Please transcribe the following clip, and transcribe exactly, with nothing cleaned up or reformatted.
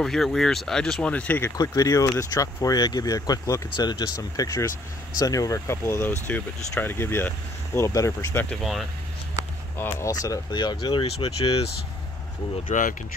Over here at Weir's, I just wanted to take a quick video of this truck for you, give you a quick look instead of just some pictures. Send you over a couple of those too, but just try to give you a little better perspective on it. Uh, all set up for the auxiliary switches, four-wheel drive control.